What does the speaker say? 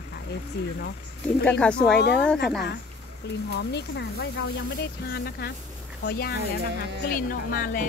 ค่ะ FC เนาะ กินกับข้าวสวยเด้อค่ะนะ กลิ่นหอมนี่ขนาดว่าเรายังไม่ได้ทานนะคะ พอย่างแล้วนะคะ กลิ่นออกมาแล้ว